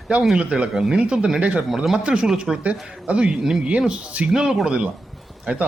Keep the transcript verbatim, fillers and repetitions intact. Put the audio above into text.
ಯಾವಾಗ ನಿಲ್ಲುತ್ತೆ ಹೇಳೋಕ್ಕಾಗಲ್ಲ. ನಿಲ್ತು ಅಂತ ನಡೆಯಕ್ಕೆ ಸ್ಟಾರ್ಟ್ ಮಾಡಿದ್ರೆ ಮತ್ತೆ ಶೂಲ್ ಹಚ್ಕೊಳ್ಳುತ್ತೆ. ಅದು ನಿಮ್ಗೆ ಏನು ಸಿಗ್ನಲ್ ಕೊಡೋದಿಲ್ಲ, ಆಯಿತಾ?